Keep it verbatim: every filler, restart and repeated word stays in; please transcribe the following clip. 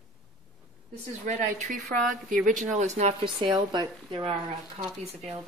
This is Red-Eyed Tree Frog. The original is not for sale, but there are uh, copies available.